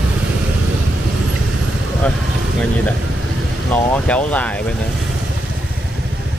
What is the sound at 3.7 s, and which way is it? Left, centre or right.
Speech, centre.